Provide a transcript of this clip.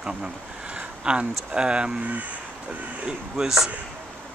Can't remember. And it was.